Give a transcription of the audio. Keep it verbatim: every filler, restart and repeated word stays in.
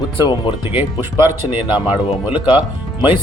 ಉತ್ಸವ ಮೂರ್ತಿಗೆ ಪುಷ್ಪಾರ್ಚನೆಯನ್ನ ಮಾಡುವ ಮೂಲಕ. ಮೈಸೂರು.